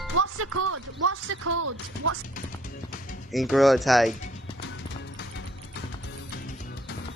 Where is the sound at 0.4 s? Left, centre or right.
Right.